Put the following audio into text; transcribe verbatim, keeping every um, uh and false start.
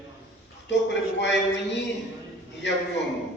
Хто перебуває в мені, і я в ньому.